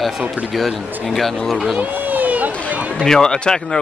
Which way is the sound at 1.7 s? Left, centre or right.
Right.